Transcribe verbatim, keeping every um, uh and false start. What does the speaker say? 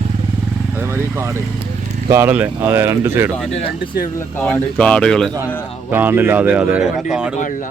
അതേമാതിരി കാട്. കാടല്ലേ? അതെ, രണ്ട് സൈഡും. രണ്ട് സൈഡിലുള്ള കാട്. കാടുകൾ കാണില്ല. അതെ അതെ. കാട്.